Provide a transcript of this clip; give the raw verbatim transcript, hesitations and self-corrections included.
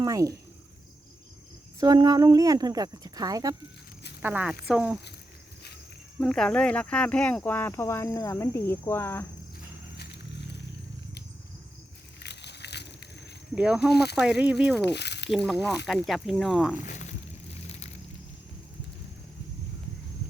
ไม้ ส่วนเงาะโรงเรียนเพิ่นก็จะขายกับ ตลาดทรง มันก็เลยราคาแพงกว่า เพราะว่าเนื้อมันดีกว่า เดี๋ยวเฮามาคอยรีวิวกินบักเงาะกันจ้ะพี่น้อง